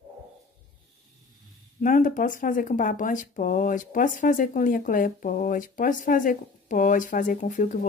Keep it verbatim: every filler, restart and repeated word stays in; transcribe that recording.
Nanda, posso fazer com barbante? Pode. Posso fazer com linha Cleia? Pode. Posso fazer com... Pode fazer com fio que